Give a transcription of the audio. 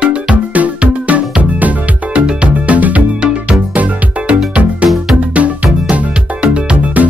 (no speech)